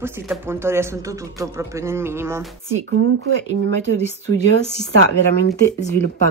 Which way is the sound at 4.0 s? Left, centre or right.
Left.